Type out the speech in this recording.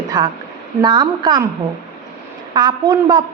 থাক, নাম কাম হোক, আপন বা।